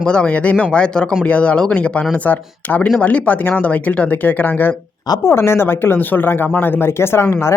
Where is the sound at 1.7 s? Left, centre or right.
Left.